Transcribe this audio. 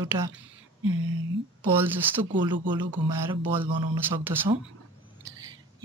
एउटा बल जस्तो गोलो गोलो घुमाएर बल बनाउन सक्दछौँ।